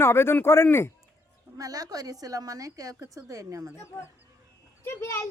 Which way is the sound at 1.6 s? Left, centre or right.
Right.